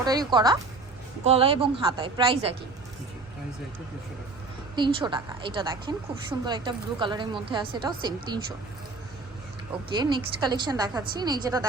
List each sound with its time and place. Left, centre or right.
0.0 s a woman's voice: centre
4.7 s a woman's voice: centre
10.0 s a woman's voice: centre